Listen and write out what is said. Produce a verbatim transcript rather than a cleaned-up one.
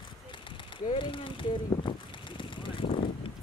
Caring and sharing.